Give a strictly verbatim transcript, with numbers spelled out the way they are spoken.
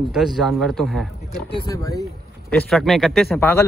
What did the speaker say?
दस जानवर तो हैं। इकतीस है भाई। इस ट्रक में इकतीस हैं, पागल।